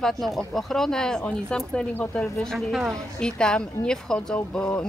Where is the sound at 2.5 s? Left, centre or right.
Centre.